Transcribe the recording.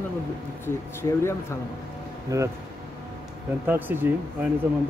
Çevreye mi tanımak? Evet. Ben taksiciyim. Aynı zamanda.